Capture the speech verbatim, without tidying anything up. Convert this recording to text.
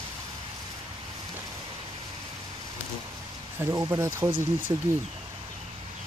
Ja, der Opa, der traut sich nicht zu gehen.